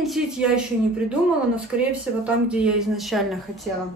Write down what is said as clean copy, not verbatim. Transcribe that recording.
Винтить я еще не придумала, но, скорее всего, там, где я изначально хотела.